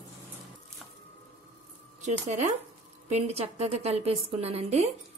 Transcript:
చూసారా, పిండి చక్కగా కలిపేసుకున్నానండి.